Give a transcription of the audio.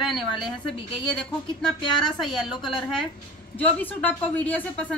रहने वाले हैं सभी के। ये देखो कितना प्यारा सा येलो कलर है। जो भी सूट आपको वीडियो से पसंद।